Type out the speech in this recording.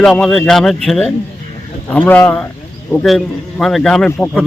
আমাদের গ্রামের ছেলে, আমরা ওকে মানে গ্রামের পক্ষ।